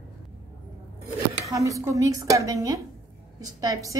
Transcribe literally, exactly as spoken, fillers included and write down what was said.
हम इसको मिक्स कर देंगे इस टाइप से।